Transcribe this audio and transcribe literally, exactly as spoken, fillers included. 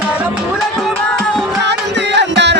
పూల కోవ రానుంది అందాల.